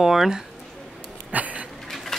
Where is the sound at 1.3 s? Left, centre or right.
Right.